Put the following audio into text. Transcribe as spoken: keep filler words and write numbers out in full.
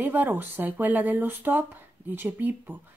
Leva rossa è quella dello stop, dice Pippo.